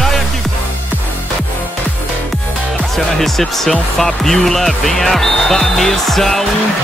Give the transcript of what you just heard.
Na recepção, Fabiola, vem a Vanessa, um.